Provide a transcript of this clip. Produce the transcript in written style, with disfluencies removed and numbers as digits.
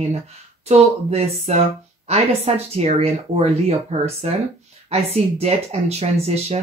To this either Sagittarian or Leo person. I see death and transition.